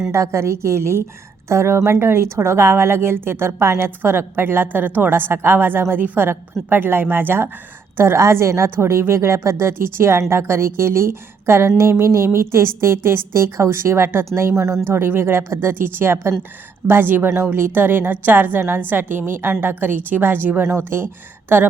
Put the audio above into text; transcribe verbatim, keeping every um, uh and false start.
अंडा करी केली. तर मंडळी, थोडं गावाला गेलते तर पाण्यात फरक पडला, तर थोडासा आवाजामध्ये फरक पण पडला आहे माझ्या. तर आज आहे ना थोडी वेगळ्या पद्धतीची अंडा करी केली, कारण नेहमी नेहमी तेच ते तेच ते खाऊशी वाटत नाही, म्हणून थोडी वेगळ्या पद्धतीची आपण भाजी बनवली. तर आहे ना चार जणांसाठी मी अंडा करीची भाजी बनवते. तर.